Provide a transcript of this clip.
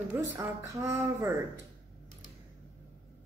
The roots are covered.